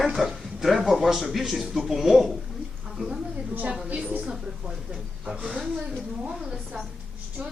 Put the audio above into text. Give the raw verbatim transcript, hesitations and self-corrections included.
Треба ваша більшість в допомогу. А коли ми Хоча б відмовилися, кількісно приходьте. А коли ми відмовилися, що